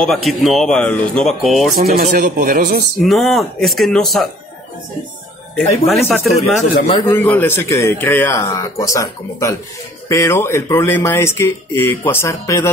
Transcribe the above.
Kid Nova, los Nova Corps. ¿Son demasiado poderosos? No, es que no valen para tres madres. O sea, Mark Gruenwald es el que crea a Quasar como tal. Pero el problema es que Quasar preda